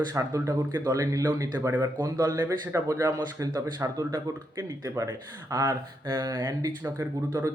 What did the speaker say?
শার্দুল ঠাকুরকে দলে নিলেও নিতে পারে। এবার কোন দল নেবে সেটা বোঝা মুশকিল, তবে শার্দুল ঠাকুরকে নিতে পারে। আর অ্যান্ডিচ নখের গুরুতর